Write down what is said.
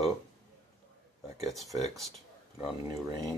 That gets fixed. Put on a new ring.